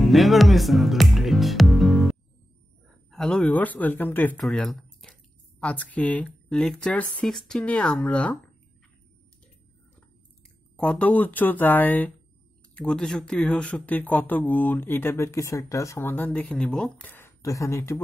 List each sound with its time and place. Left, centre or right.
0.0 s speech: centre
3.4 s speech: left
4.4 s speech: centre
5.0 s a sound: centre
5.6 s speech: left
7.2 s speech: centre
7.6 s speech: left
10.8 s speech: left
12.7 s speech: centre
13.8 s speech: left
16.0 s speech: left
16.5 s speech: centre
17.0 s a sound: left
17.4 s speech: left